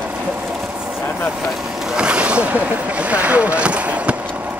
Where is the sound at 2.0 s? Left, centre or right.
Right.